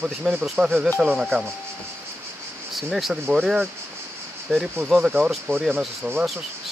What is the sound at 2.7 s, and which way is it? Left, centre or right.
Speech, centre.